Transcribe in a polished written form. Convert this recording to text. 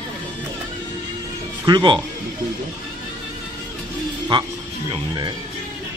긁어. 아, 힘이 없네.